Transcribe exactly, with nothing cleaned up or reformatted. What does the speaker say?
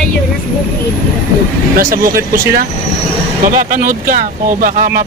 Ayun, nasa bukid. Nasa bukid po sila. Mapapanood ka o baka.